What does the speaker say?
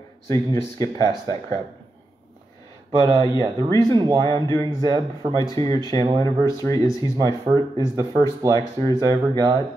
So you can just skip past that crap. But yeah, the reason why I'm doing Zebb for my 2-year channel anniversary is he's the first Black Series I ever got.